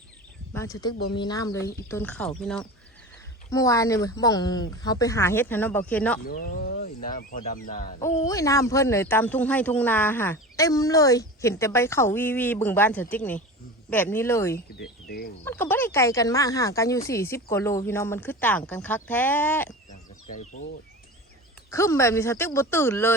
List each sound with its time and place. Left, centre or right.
0.5 s speech: centre
6.2 s speech: left
7.9 s speech: centre
15.0 s a sound: left
15.4 s speech: centre
21.7 s speech: centre